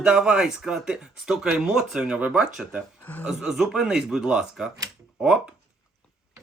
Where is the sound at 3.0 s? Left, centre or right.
Left.